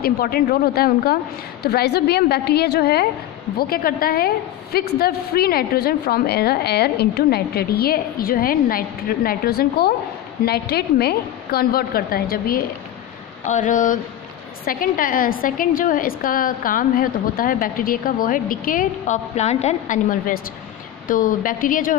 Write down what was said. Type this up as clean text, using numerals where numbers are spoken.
Important role होता है उनका। तो राइजोबियम बैक्टीरिया जो है वो क्या करता है, fix the free nitrogen from air into nitrate. ये जो है नाइट्रोजन को नाइट्रेट में कन्वर्ट करता है जब ये। और सेकंड जो है इसका काम है तो होता है बैक्टीरिया का, वो है decay of plant and animal waste. तो बैक्टीरिया जो